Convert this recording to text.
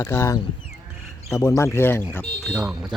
กลาง ตำบลบ้านแพงครับพี่น้องประจ